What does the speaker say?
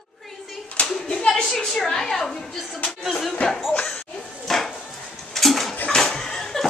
Crazy. You gotta shoot your eye out just to look bazooka. Oh.